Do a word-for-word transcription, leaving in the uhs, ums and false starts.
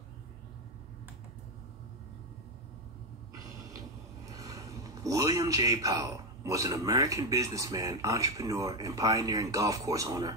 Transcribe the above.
William J. Powell was an American businessman, entrepreneur, and pioneering golf course owner.